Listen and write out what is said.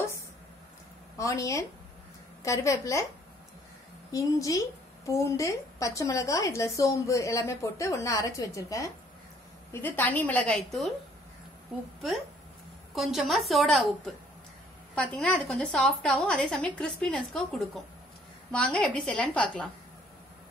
Onion, கருவேப்பிலை, இஞ்சி, பூண்டு, பச்சை மிளகாய், இதில் சோம்பு எல்லாமே போட்டு ஒன்றா அரைச்சி வச்சுருக்கேன். இது தனி மிளகாய் தூள், உப்பு, கொஞ்சமாக சோடா உப்பு. பார்த்தீங்கன்னா அது கொஞ்சம் சாஃப்டாகவும் அதே சமயம் கிறிஸ்பினஸ்க்கும் கொடுக்கும். வாங்க எப்படி செய்யலான்னு பார்க்கலாம்.